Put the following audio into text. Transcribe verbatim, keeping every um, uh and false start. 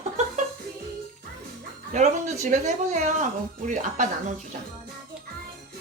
여러분도 집에서 해보세요 하고 우리 아빠 나눠주자.